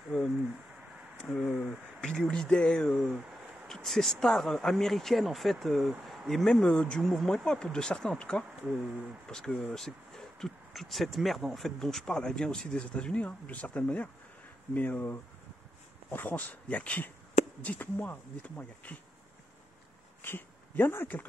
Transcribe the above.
Billie Holiday, toutes ces stars américaines en fait, et même du mouvement hip-hop, de certains en tout cas, parce que c'est toute cette merde en fait dont je parle, elle vient aussi des États-Unis, hein, de certaine manière. Mais en France, il y a qui? Dites-moi, dites-moi, il y a qui? Qui? Il y en a quelques.